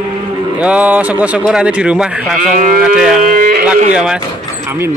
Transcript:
Yo, syukur-syukur nanti di rumah langsung ada yang laku ya, Mas. Amin.